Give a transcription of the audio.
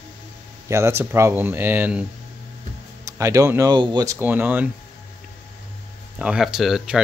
Yeah, that's a problem, and I don't know what's going on. I'll have to try